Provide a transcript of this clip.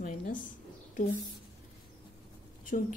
-2। चूंकि।